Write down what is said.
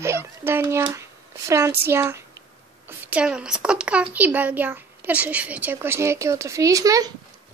Dania, Francja, oficjalna maskotka i Belgia. Pierwszy w świecie, właśnie jakiego trafiliśmy.